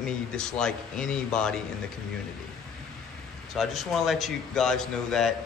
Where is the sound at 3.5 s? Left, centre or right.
Centre.